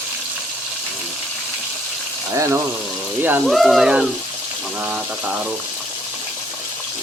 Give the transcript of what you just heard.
Ayan, oh, yan, luto na yan, mga kakaaro.